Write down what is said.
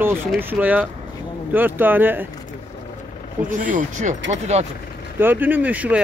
Olsun 3 liraya 4 tane kuzu. Uçuruyor, uçuyor. Götür de atın. Dördünü mü 3 liraya?